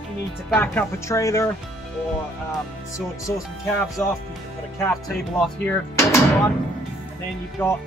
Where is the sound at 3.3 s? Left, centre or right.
Centre.